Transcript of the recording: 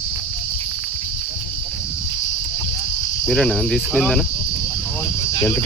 మీరేనా తీసుకుందానా? ఎంత?